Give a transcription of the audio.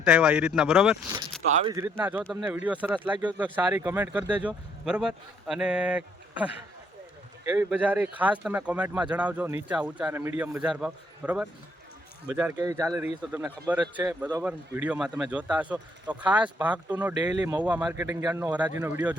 આવ્યા એ રીતના, બરોબર. તો આવી જ રીતના જો તમને વિડીયો સરસ લાગ્યો તો સારી કમેન્ટ કરી દેજો, બરોબર. અને કેવી બજાર એ ખાસ તમે કોમેન્ટમાં જણાવજો, નીચા, ઊંચા અને મીડિયમ બજાર ભાવ, બરોબર. બજાર કેવી ચાલી રહી છે તો તમને ખબર જ છે, બરોબર. વિડીયોમાં તમે જોતા હશો. તો ખાસ ભાગ 2નો ડેઇલી મહુવા માર્કેટિંગ યાર્ડનો હરાજીનો વિડીયો.